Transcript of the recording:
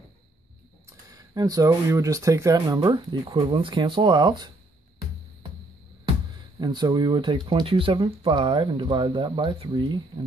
And so we would just take that number, the equivalents cancel out. And so we would take 0.275 and divide that by 3, and